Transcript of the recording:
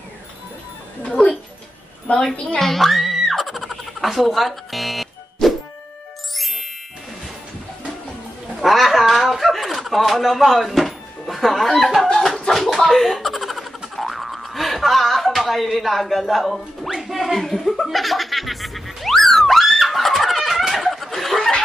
Uy! Bawal tingnan. Asukal. Ah! Oo naman. Sa mukha ko. Ah, baka yung nagalaw.